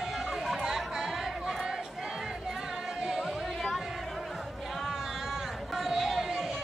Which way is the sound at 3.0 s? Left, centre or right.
Centre.